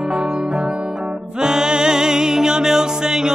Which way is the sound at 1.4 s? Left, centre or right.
Right.